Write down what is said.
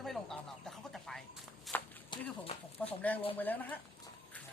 ไม่ลงตามเรา แต่เขาก็จะไป นี่คือผมผสมแรงลงไปแล้วนะฮะ